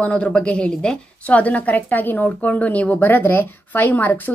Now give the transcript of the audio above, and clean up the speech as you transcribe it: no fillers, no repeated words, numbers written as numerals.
ಅನ್ನೋದ್ರ ಬಗ್ಗೆ ಹೇಳಿದ್ದೆ. ಸೊ ಅದನ್ನ ಕರೆಕ್ಟಾಗಿ ನೋಡಿಕೊಂಡು ನೀವು ಬರೆದ್ರೆ 5 ಮಾರ್ಕ್ಸು.